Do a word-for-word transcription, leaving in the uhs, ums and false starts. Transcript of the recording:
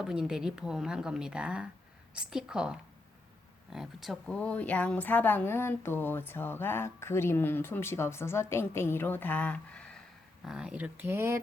분인데 리폼 한 겁니다. 스티커 붙였고 양 사방은 또 저가 그림 솜씨가 없어서 땡땡이로 다 이렇게.